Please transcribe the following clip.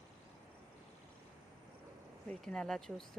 వీటిని అలా చూస్తూ.